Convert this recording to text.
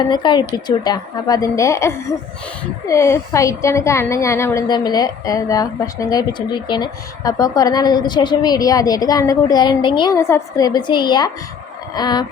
ഒന്ന് കഴിപ്പിച്ചു കേട്ടോ. അപ്പോൾ അതിന്റെ ഫൈറ്റാണ് കാണുന്നത്. ഞാൻ അവളും തമ്മിൽ എന്താ ഭക്ഷണം കഴിപ്പിച്ചുകൊണ്ടിരിക്കുകയാണ്. അപ്പോൾ കുറേ നാളുകൾക്ക് ശേഷം വീഡിയോ ആദ്യമായിട്ട് കാണുന്ന കൂട്ടുകാരുണ്ടെങ്കിൽ ഒന്ന് സബ്സ്ക്രൈബ് ചെയ്യുക.